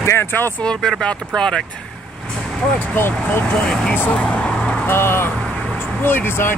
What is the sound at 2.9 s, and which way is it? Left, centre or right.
Speech, left.